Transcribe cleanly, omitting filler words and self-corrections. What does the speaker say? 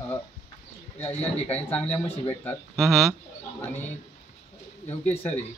या ठिकाणी चांगल्या म्हशी भेटतात आणि योगेश सर आहे.